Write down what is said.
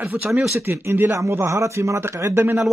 1960 اندلاع مظاهرات في مناطق عدة من.